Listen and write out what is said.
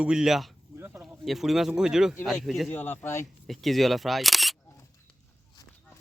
গুল্লা। এ ফুড়ি মাছ উগ্গো হইয়ে আর 1 KG OLA প্রায়। 1 KG OLA প্রায়।